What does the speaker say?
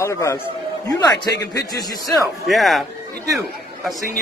All of us. You like taking pictures yourself. Yeah. You do. I seen you.